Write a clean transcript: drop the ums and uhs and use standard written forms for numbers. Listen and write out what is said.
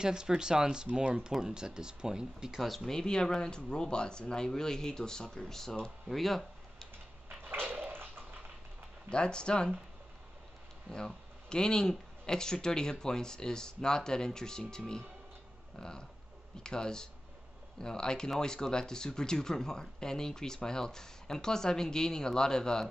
Expert sounds more important at this point because maybe I run into robots and I really hate those suckers. So here we go. That's done. You know, gaining extra 30 hit points is not that interesting to me because, you know, I can always go back to SuperDuperMart and increase my health. And plus, I've been gaining a lot of